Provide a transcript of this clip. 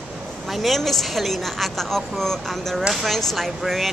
My name is Helena Atta-Okro. I'm the reference librarian.